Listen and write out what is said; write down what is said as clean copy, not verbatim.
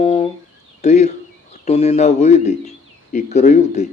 Тих, хто ненавидить і кривдить.